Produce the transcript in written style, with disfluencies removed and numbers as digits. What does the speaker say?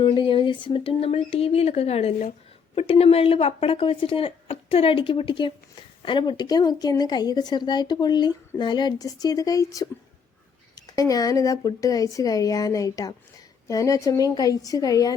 അതുകൊണ്ട് ഞാൻ വിചാരിച്ചു മറ്റും നമ്മൾ TV-യിലൊക്കെ കാണുമല്ലോ, പുട്ടിന്റെ മുകളിൽ പപ്പടമൊക്കെ വെച്ചിട്ട് ഇങ്ങനെ ഒറ്റൊരടിക്ക് പൊട്ടിക്കാം. അങ്ങനെ പൊട്ടിക്കാൻ നോക്കിയെന്ന് കൈയൊക്കെ ചെറുതായിട്ട് പൊള്ളി, എന്നാലും അഡ്ജസ്റ്റ് ചെയ്ത് കഴിച്ചു. ഞാനിതാ പുട്ട് കഴിച്ച് കഴിയാനായിട്ടാണ്, ഞാനും അച്ഛമ്മയും കഴിച്ച് കഴിയാൻ.